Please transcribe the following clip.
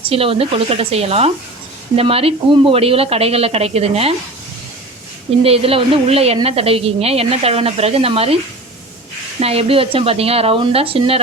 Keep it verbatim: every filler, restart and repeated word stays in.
குச்சியில் வந்து கொழுக்கட்டை செய்யலாம். இந்த மாதிரி கூம்பு வடிவில் கடைகளில் கிடைக்குதுங்க. இந்த இதில் வந்து உள்ளே எண்ணெய் தடவிக்கிங்க. எண்ணெய் தடவின பிறகு இந்த மாதிரி நான் எப்படி வச்சேன் பார்த்தீங்களா, ரவுண்டாக சின்ன.